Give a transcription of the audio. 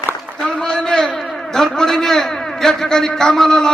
तळमळीने, धडपडीने या ठिकाणी कामाला.